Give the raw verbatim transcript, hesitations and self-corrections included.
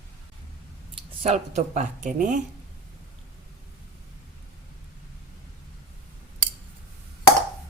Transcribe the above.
ಸ್ವಲ್ಪ ತುಪ್ಪ ಹಾಕ್ತೀನಿ.